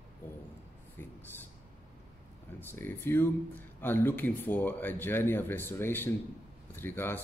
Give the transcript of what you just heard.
all things. And so if you are looking for a journey of restoration with regards